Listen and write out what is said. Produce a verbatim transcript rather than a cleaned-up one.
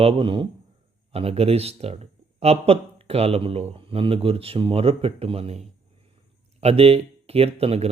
జవాబును అనుగ్రహిస్తాడు. ఆపత్కాలంలో నన్ను గురించి మొరపెట్టుమని అదే కీర్తన.